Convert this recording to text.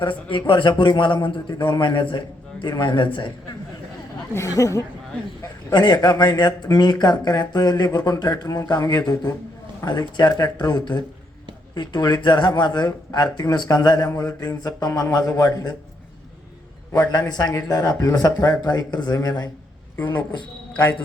तर एक वर्षापूर्वी मला म्हणत होती 2 महिन्याचं आहे, 3 महिन्याचं आहे. पण एका महिन्यात मी कारखान्यात लेबर कॉन्ट्रॅक्टर म्हणून काम घेत होतो. माझं एक 4 ट्रॅक्टर होतं. ती टोळीत जरा माझं आर्थिक नुकसान झाल्यामुळं ड्रिंकचं प्रमाण माझं वाढलं. वडिलांनी सांगितलं, अरे आपल्याला 17-18 एकर जमीन आहे, येऊ नकोस काय.